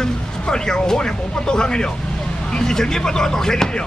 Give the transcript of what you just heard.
125块尔，无腹肚空的了，毋是像你腹肚大颗的了。